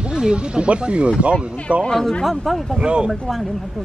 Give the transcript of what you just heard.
Cũng nhiều chứ. Cũng ít cái người có, người cũng có. Người có không có, mình có quan điểm.